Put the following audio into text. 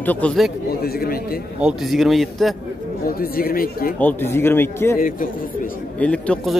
9lik 622 627 622 622 59 35 59.